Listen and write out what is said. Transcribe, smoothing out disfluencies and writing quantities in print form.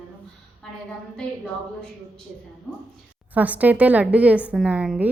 అనేదంతా ఈ బ్లాగ్లో షూట్ చేశాను. ఫస్ట్ అయితే లడ్డు చేస్తున్నానండి.